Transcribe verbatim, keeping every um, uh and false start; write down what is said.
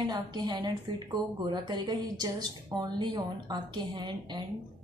आपके hand and feet को गोरा करेगा। ये just only on आपके हैंड एंड।